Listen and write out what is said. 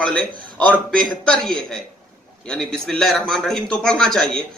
पढ़ ले। और बेहतर ये है, यानी बिस्मिल्लाहिर्रहमानिर्रहीम तो पढ़ना चाहिए,